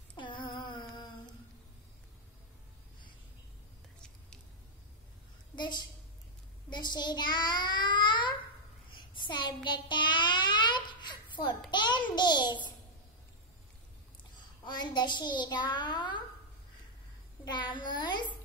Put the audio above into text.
Dussehra celebrated for 10 days. On Dussehra, Rama's